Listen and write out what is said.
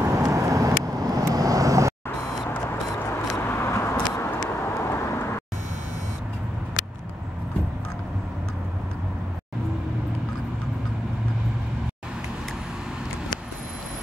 (no speech)